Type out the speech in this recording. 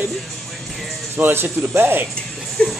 Baby. Smell that shit through the bag.